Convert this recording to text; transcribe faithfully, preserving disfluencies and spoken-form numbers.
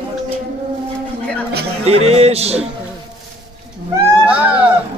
তিরিশ।